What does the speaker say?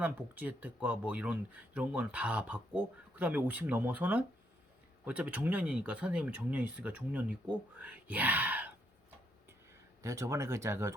복지 혜택과 뭐 이런 건 다 받고, 그 다음에 50 넘어서는 어차피 정년이니까, 선생님이 정년 있으니까 정년 있고. 이야, 내가 저번에 그